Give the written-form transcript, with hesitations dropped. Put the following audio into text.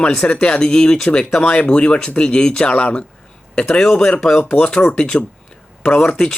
മത്സരത്തെ അതിജീവിച്ച് വ്യക്തമായ ഭൂരിപക്ഷത്തിൽ ജയിച്ച ആളാണ്. എത്രയോ പേർ പോസ്റ്റർ ഒട്ടിച്ചും പ്രവർത്തിച്ചും.